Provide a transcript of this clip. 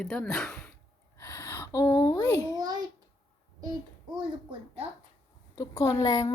Don't know. โอ้ย White is all good. ทุกคนแรง